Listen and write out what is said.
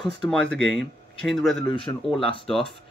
Customize the game, change the resolution, all that stuff.